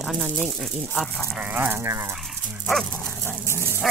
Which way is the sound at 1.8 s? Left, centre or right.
Right.